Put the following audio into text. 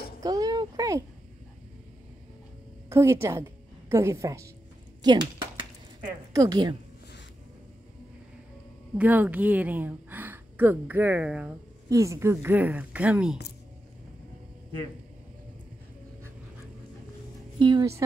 Go little Cray. Go get Doug. Go get Fresh. Get him. Go get him. Go get him. Good girl. He's a good girl. Come here. Here. You were so